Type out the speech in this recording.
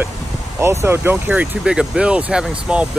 Also, don't carry too big of bills. Having small